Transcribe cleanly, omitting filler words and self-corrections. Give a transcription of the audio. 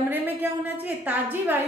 कमरे में क्या होना चाहिए? ताजी वायु।